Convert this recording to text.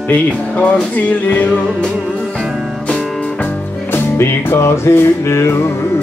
Because he lives, because he lives.